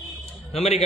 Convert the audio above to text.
Memory.